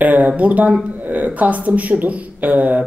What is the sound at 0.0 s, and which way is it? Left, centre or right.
A woman's voice, right.